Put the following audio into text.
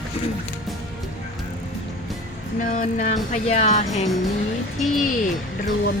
เนินนางพญาแห่งนี้ที่รวม